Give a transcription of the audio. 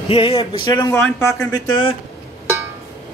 Hier, Bestellung einpacken bitte.